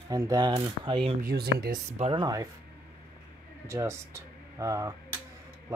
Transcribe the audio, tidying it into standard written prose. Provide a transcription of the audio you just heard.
And then I am using this butter knife, just